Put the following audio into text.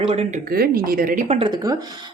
வழுவழுன்னு இருக்குது. நீங்கள் இதை ரெடி பண்ணுறதுக்கு